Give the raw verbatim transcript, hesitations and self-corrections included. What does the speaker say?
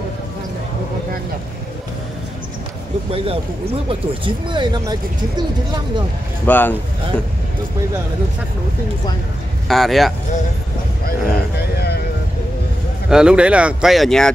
Lúc bây giờ cụ bước vào tuổi chín mươi, năm nay cụ chín mươi tư, chín mươi lăm rồi. Vâng. Đấy, lúc bây giờ là hương sắc Đỗ Tinh quay. À thế ạ. Quay à. Cái, À, lúc đấy là quay ở nhà.